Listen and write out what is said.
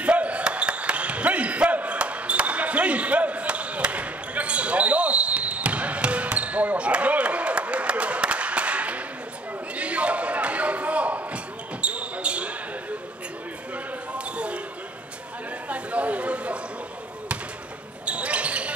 Defense! Defense! Defense! Bra Josh! Bra Josh! Bra Josh!